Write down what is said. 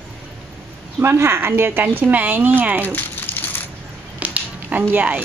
มันหาอันเดียวกันใช่ไหมนี่ไงลูก อันใหญ่